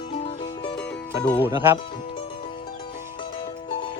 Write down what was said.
มาดูนะครับ